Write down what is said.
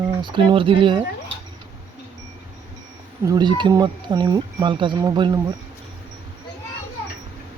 स्क्रीनवर दिली आहे जोडीची किंमत आणि मालकाचा मोबाईल नंबर.